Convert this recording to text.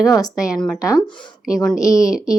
వస్తాయి అన్నమాట. ఇగోండి ఈ